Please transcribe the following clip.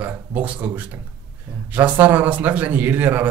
Боксқа көштің. Жастар арасындағы және ерлер.